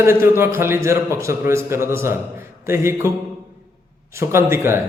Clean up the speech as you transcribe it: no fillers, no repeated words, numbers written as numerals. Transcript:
नेतृत्वाखाली जर पक्षप्रवेश करत असाल तर ही खूप शोकांतिका आहे.